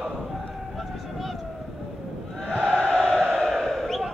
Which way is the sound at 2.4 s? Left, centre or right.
Left.